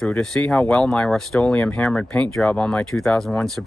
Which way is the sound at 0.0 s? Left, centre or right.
Centre.